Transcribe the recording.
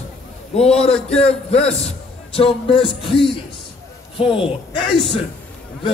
We want to give this to Miss Keys for acing the